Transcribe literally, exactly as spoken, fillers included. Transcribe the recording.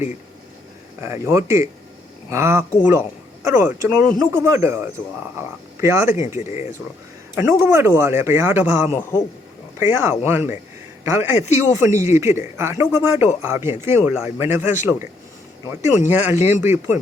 အဲယောတစ်ငါးကိုးလောက်အဲ့တော့ကျွန်တော်တို့နှုတ်ကပတ်တော်ဆိုတာဘုရားသခင်ဖြစ်တယ်ဆိုတော့အနှုတ်ကပတ်တော်ကလည်းဘုရားတစ်ပါးမဟုတ်ဘုရားကတစ်ပဲ။ဒါပေမဲ့အဲ theophany တွေဖြစ်တယ်အာနှုတ်ကပတ်တော်အားဖြင့်သင်ကိုလာ manifest လုပ်တယ်နော်သင်ကိုဉာဏ်အလင်းပေးဖွင့်။